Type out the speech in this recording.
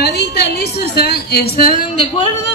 Listo, ¿están de acuerdo?